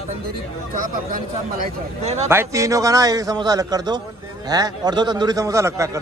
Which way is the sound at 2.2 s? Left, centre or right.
Centre.